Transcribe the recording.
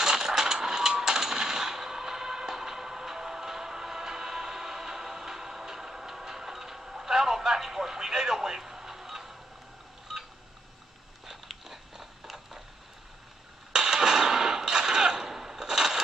Down on match point. We need a win.